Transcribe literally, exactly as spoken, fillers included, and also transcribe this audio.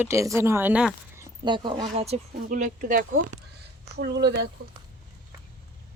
Tension হয় না। দেখো আমার গাছে ফুলগুলো একটু দেখো, ফুলগুলো দেখো।